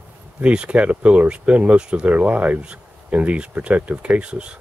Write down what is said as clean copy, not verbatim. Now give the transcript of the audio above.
These caterpillars spend most of their lives in these protective cases.